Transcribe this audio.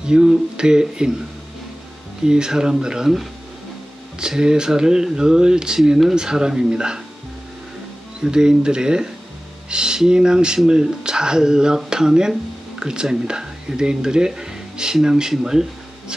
유대인, 이 사람들은 제사를 늘 지내는 사람입니다. 유대인들의 신앙심을 잘 나타낸 글자입니다. 유대인들의 신앙심을.